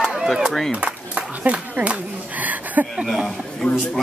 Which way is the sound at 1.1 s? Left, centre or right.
Right.